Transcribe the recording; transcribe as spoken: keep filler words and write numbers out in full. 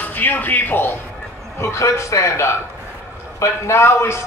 Few people who could stand up, but now we.